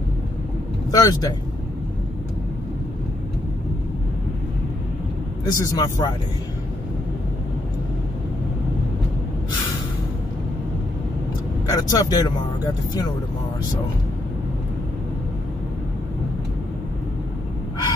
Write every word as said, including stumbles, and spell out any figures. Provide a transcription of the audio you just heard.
Thursday. This is my Friday. Got a tough day tomorrow. Got the funeral tomorrow, so.